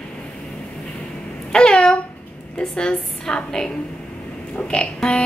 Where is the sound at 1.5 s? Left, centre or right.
Centre.